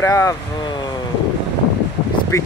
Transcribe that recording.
Bravo! Speed.